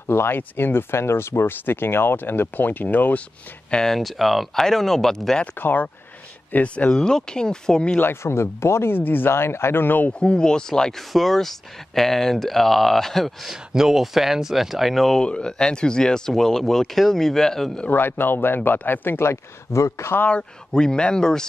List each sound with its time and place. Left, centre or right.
0.0 s speech: left
3.7 s speech: centre
5.5 s speech: left
6.5 s speech: left
6.9 s speech: centre
8.0 s speech: left
10.1 s speech: centre
15.1 s speech: centre
17.8 s speech: left
19.2 s speech: left
20.2 s speech: left